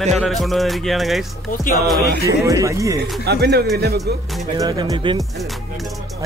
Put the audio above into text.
കൊണ്ടുവന്നിരിക്കുകയാണ് guys. പിന്നെ വെക്കൂ. നിതിൻ.